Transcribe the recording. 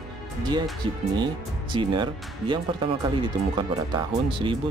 Diachitni Zinner yang pertama kali ditemukan pada tahun